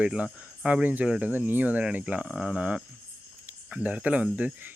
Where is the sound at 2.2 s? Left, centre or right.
Centre.